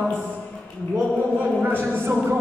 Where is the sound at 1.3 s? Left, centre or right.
Right.